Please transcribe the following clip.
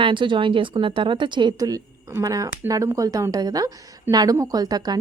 Hands join చేసుకున్న తర్వాత చేతులు మన నడుము కొలత ఉంటుంది కదా, నడుము కొలత.